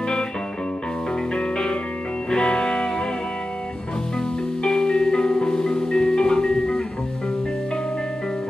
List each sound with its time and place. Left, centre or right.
1.3 s music: left
4.6 s music: left